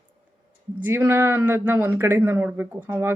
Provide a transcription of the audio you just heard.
ಜೀವನ ಅನ್ನೋದನ್ನ ಒಂದು ಕಡೆಯಿಂದ ನೋಡಬೇಕು. ಅವಾಗ.